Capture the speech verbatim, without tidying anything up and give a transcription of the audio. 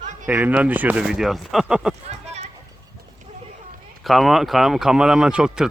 Elimden düşüyordu video. Kama, kam, kameraman çok tırt.